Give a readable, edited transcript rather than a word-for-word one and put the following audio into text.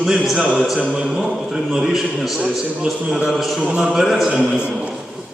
Ми взяли це майно, потрібно рішення сесії обласної ради, що вона бере це майно.